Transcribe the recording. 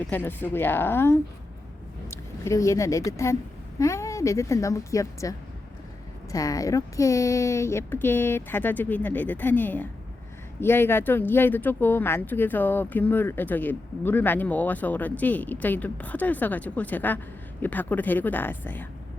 불카누스고요. 그리고 얘는 레드탄. 아, 레드탄 너무 귀엽죠. 자, 이렇게 예쁘게 다져지고 있는 레드탄이에요. 이 아이도 조금 안쪽에서 빗물, 물을 많이 먹어서 그런지 잎장이 좀 퍼져 있어 가지고 제가 이 밖으로 데리고 나왔어요.